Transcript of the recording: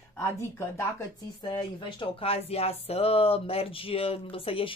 Adică dacă ți se ivește ocazia să mergi, să ieși.